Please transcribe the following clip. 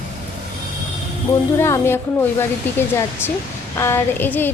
বন্ধুরা, আমি এখন ওই বাড়ির দিকে যাচ্ছি। আর এই যে।